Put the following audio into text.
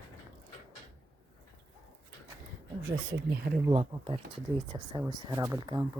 Вже сьогодні гребла по перцю. Дивіться, все ось грабельками.